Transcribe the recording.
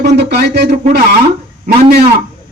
ಬಂದು ಕಾಯ್ತಾ ಇದ್ರು ಕೂಡ ಮಾನ್ಯ.